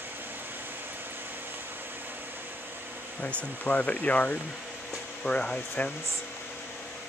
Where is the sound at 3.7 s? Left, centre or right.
Left.